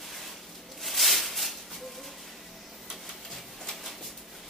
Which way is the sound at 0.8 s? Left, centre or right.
Centre.